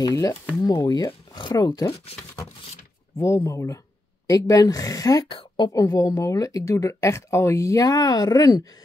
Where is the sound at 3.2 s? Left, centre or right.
Left.